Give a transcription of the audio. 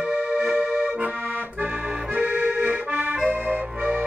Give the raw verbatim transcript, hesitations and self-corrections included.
(no speech)